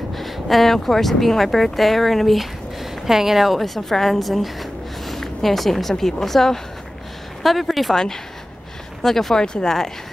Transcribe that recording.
And of course, it being my birthday, we're gonna be hanging out with some friends and, you know, seeing some people. So that'll be pretty fun. Looking forward to that.